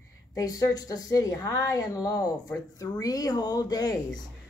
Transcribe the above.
They searched the city high and low for 3 whole days.